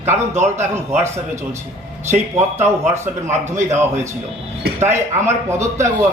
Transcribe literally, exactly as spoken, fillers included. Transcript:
কারণ দলটা এখন হোয়াটসঅ্যাপে চলছে, সেই পদটাও হোয়াটসঅ্যাপের মাধ্যমেই দেওয়া হয়েছিল। তাই আমার পদত্যাগও।